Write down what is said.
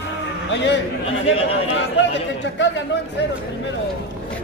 Oye, acuérdate que el Chacal ganó en cero el primero.